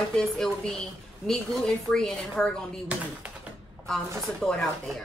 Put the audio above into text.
Like this, it will be me gluten-free and then her gonna be wheat. Just to throw it out there.